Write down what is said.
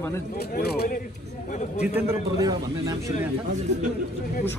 भने यो जितेन्द्र बर्देवा भन्ने नाम सुनेको छ?